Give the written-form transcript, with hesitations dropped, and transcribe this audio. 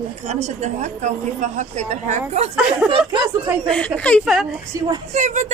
أنا شاده هكا وخايفة هكا يطيح هكا الكاس وخايفة. خايفة. شي واحد. خايفة.